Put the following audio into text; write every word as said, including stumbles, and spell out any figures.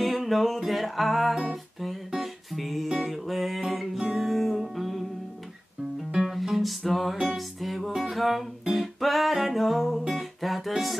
You know that I've been feeling you. Mm. Storms, they will come, but I know that the sun.